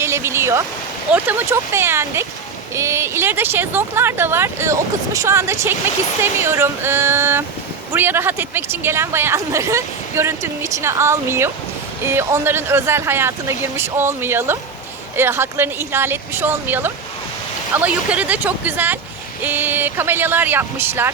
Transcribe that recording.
Gelebiliyor. Ortamı çok beğendik. İleride şezlonglar da var. O kısmı şu anda çekmek istemiyorum. Buraya rahat etmek için gelen bayanları görüntünün içine almayayım. Onların özel hayatına girmiş olmayalım. Haklarını ihlal etmiş olmayalım. Ama yukarıda çok güzel kamelyalar yapmışlar.